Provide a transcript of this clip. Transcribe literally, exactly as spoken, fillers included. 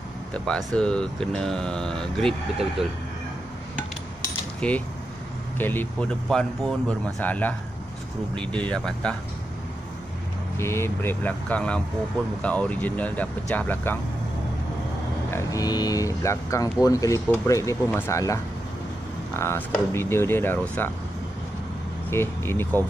Terpaksa kena grip betul-betul. Okey, caliper depan pun bermasalah, skru bleeder dah patah. Okey, brake belakang lampu pun bukan original, dah pecah belakang. Lagi belakang pun caliper brake dia pun masalah. Ha, skru bleeder dia dah rosak. Okey, ini.